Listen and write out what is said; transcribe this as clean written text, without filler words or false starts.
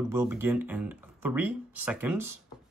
Will begin in 3 seconds.